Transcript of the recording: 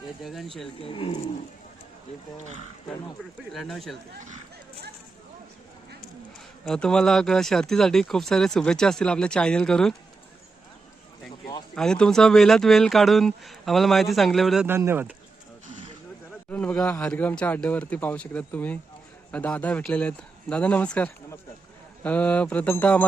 हे जगन शेळके, हे प्रणव प्रणव शेळके. तुम्हाला शर्तीसाठी खूप सारे शुभेच्छा असतील आपल्या चॅनल करून आणि तुमचा वेळात वेळ काढून आम्हाला माहिती सांगितल्याबद्दल धन्यवाद. मित्रांनो बघा, हरिग्रामच्या अड्ड्यावरती पाहू शकतात तुम्ही, दादा भेटलेले आहेत. दादा, नमस्कार. नमस्कार. प्रथमतः आम्हाला.